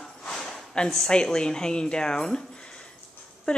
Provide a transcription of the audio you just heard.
Unsightly and hanging down. But